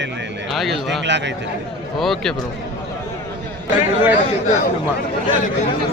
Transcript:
ಆಗಿಲ್ವಾ? ತಿಂಗಳಾಗೈತೆ. Okay bro.